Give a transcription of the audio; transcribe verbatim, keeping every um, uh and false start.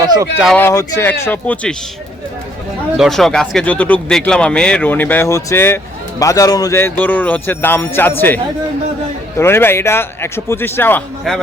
দর্শক, চাওয়া হচ্ছে একশো পঁচিশ। দর্শক, আজকে যতটুকু দেখলাম আমি, রনি ভাই হচ্ছে বাজার অনুযায়ী গরুর হচ্ছে দাম চাচ্ছে। তো রনি ভাই, এটা একশো পঁচিশ চাওয়া? হ্যাঁ।